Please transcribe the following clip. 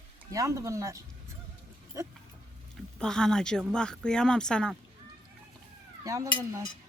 Yandı bunlar. Bak anacığım bak, kıyamam sana. Yandı bunlar.